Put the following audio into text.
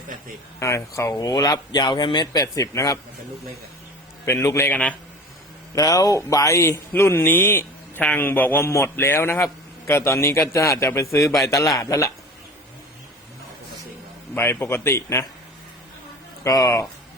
80 เขารับยาวแค่เมตร80นะครับ มันเป็นลูกเล็กอ่ะ เป็นลูกเล็กอะนะ แล้วใบรุ่นนี้ช่างบอกว่าหมดแล้วนะครับ ก็ตอนนี้ก็จะไปซื้อใบตลาดแล้วล่ะ ปกติ ใบปกตินะ ก็